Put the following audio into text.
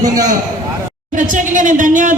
ప్రత్యేకంగా నేను ధన్యవాదాలు.